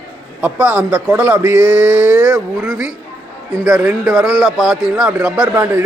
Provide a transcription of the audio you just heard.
அப்போ அந்த குடலை அப்படியே உருவி இந்த ரெண்டு விரலில் பார்த்தீங்கன்னா அப்படி ரப்பர் பேண்டை.